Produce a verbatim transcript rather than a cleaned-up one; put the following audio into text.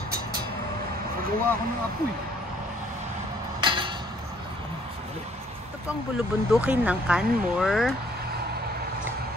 Nakagawa ako ng apoy. Ito po ang bulubundukin ng Canmore.